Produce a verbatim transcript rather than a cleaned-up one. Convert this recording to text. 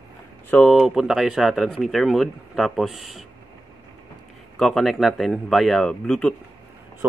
So, punta kayo sa transmitter mode, tapos ko-connect natin via Bluetooth. So,